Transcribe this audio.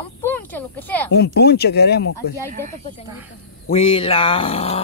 Un punche, lo que sea. Un punche queremos, pues. Aquí hay de estos pequeñitos. ¡Huila!